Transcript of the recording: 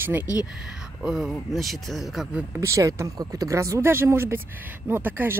И, значит, как бы обещают там какую-то грозу даже, может быть. Но такая же.